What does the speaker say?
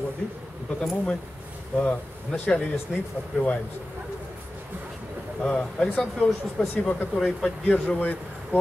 Воды, и потому мы в начале весны открываемся. Александру Федоровичу спасибо, который поддерживает.